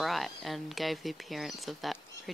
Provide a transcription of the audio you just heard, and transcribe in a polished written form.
Bright and gave the appearance of that pretty.